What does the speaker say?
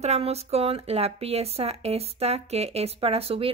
Entramos con la pieza esta que es para subir.